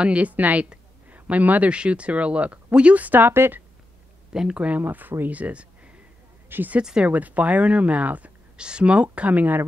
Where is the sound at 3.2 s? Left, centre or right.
Right.